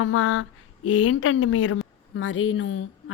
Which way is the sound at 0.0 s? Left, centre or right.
Left.